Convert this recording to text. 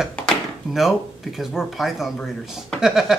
No, because we're python breeders.